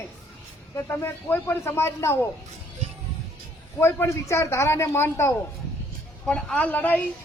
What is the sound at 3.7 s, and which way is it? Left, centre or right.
Speech, left.